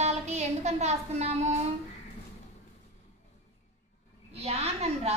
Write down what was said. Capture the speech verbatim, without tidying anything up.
వాళ్ళకి ఎందుకని రాస్తున్నాము? యాన్ అని.